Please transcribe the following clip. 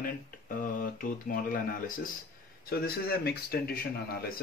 Tooth model analysis. So this is a mixed dentition analysis.